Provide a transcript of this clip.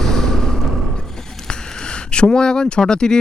সময় এখন 6:30।